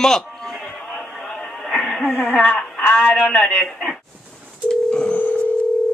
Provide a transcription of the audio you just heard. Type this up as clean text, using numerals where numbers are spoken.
Up. I don't know, dude.